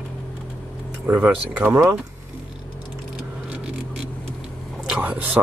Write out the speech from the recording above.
Reversing camera. God, it's